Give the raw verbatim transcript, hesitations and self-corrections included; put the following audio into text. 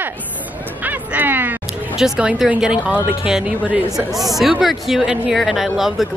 Awesome. Just going through and getting all the candy, but it is super cute in here and I love the